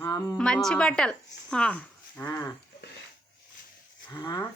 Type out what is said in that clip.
మంచి బట్టలు.